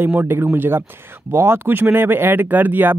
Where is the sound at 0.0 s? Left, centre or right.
Right.